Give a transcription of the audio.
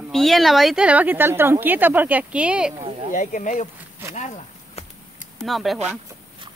Bien lavadita, le va a quitar el tronquito porque aquí... Y hay que medio pelarla. No, hombre, Juan.